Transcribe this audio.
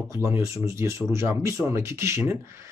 Kullanıyorsunuz diye soracağım bir sonraki kişinin.